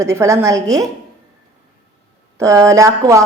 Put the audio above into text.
പ്രതിഫലം നൽകി ത്വലാഖ്.